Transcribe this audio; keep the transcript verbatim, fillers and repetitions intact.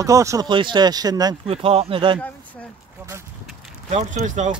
I'll go to the police station then, report me then. Down to us now.